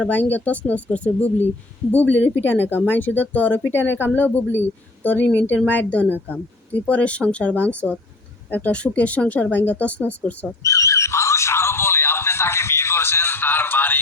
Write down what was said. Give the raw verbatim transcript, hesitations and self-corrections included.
ভাঙ্গা তছনছ করছে বুবলি। বুবলির পিটানে কাম, মানুষের তো তোর পিটানে কামলেও বুবলি তোর রিমিন্টের মায়ের দেওয়া কাম। তুই পরের সংসার ভাঙছত, একটা সুখের সংসার ভাঙ্গা তছনছ করছ। মানুষ আরো বলে, আপনি তাকে বিয়ে করেছেন তার বাড়ি।